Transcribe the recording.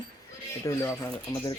এটা হলো আপনার আমাদের।